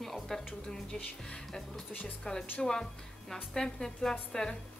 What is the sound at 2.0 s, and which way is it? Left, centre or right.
A woman's voice, centre.